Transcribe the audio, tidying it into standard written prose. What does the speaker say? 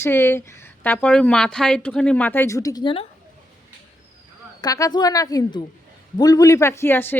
তারপর ওই মাথায় একটুখানি মাথায় ঝুঁটি কি যেন কাকাতুয়া না কিন্তু বুলবুলি পাখি আসে।